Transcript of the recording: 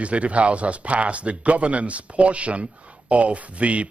Legislative House has passed the governance portion of the